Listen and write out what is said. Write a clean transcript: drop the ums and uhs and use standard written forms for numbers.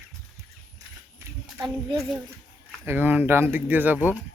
এখন ডান দিক দিয়ে যাব।